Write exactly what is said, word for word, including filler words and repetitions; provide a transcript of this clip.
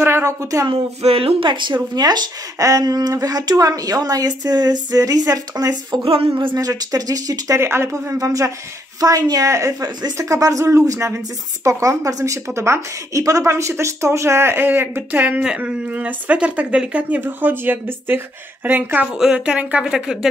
Półtora roku temu w Lumpeksie również um, wyhaczyłam i ona jest z Reserved, ona jest w ogromnym rozmiarze czterdzieści cztery, ale powiem Wam, że fajnie, jest taka bardzo luźna, więc jest spoko, bardzo mi się podoba. I podoba mi się też to, że jakby ten mm, sweter tak delikatnie wychodzi jakby z tych rękawów, te rękawy tak